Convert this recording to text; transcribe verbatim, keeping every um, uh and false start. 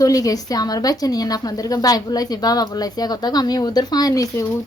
চলে গেছে। আমার বাচ্চা নিয়ে না আপনাদেরকে ভাই বলাইছি, বাবা বলাইছি, এক কথা আমি ওদের ফাঁয় নিচে।